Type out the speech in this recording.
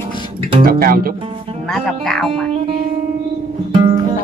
Cao cao một chút. Má cao cao mà.